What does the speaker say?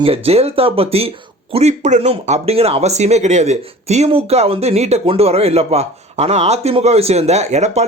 இங்கே ஜெயலலிதா பற்றி குறிப்பிடணும் அப்படிங்கிற அவசியமே கிடையாது. திமுக வந்து நீட்டை கொண்டு வரவே இல்லைப்பா. ஆனால் அதிமுகவை சேர்ந்த எடப்பாடி.